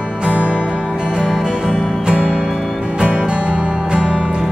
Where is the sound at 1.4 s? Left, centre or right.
Centre.